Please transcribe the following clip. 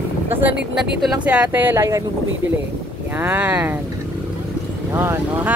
Tapos nandito lang si ate, lagi kami bumibili. Yan. Yan, oh, ha.